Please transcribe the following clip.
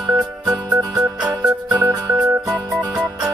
(no speech)